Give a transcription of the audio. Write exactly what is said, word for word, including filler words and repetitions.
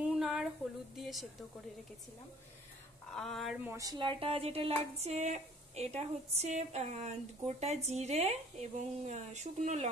নুন আর হলুদ দিয়ে সেদ্ধ করে রেখেছিলাম। আর মশলাটা যেটা লাগছে এটা হচ্ছে গোটা জিরে এবং শুকনো লঙ্কা।